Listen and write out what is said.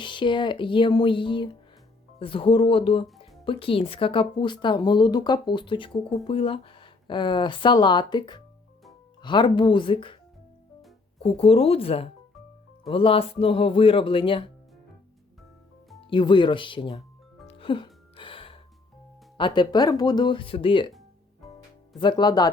Ще є мої з городу, пекінська капуста, молоду капусточку купила, салатик, гарбузик, кукурудза власного вироблення і вирощення. А тепер буду сюди закладати.